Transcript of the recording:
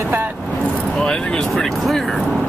That? Well, I think it was pretty clear.